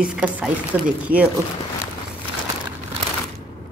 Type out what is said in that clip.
इसका साइज तो देखिए।